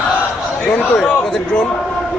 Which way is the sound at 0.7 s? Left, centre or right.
Left.